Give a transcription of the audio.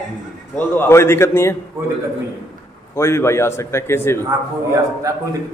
बोल दो आप। कोई दिक्कत नहीं है? कोई दिक्कत नहीं है। कोई भी भाई आ सकता है, कैसे भी। हाँ, कोई भी आ सकता है, कोई दिक्कत।